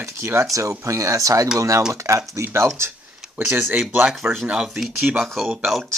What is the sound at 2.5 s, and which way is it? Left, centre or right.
Speech, right.